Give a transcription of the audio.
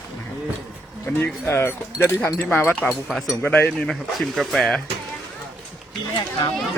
วันนี้ ญาติธรรมที่มาวัดป่าภูผาสูงก็ได้นี่นะครับ ชิมกาแฟ ที่แรกครับ